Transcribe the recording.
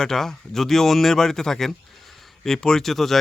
জায়গাটা যদিও অন্যের বাড়িতে থাকেন, এই পরিচিত জায়গা।